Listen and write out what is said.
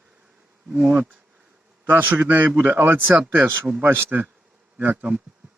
От. Та, що від неї буде. Але ця теж, от бачите, як там.